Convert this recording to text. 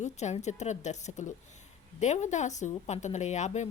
చలనచిత్ర దర్శకులు. దేవదాసు 1950.